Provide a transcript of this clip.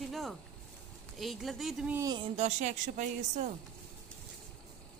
ছিল, এইগুলাতেই তুমি 10-এ 100 পাই গেছো।